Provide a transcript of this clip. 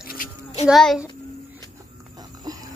Guys.